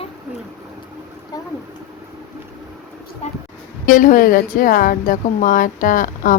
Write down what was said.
বিকেল হয়ে গেছে, আর দেখো মা একটা।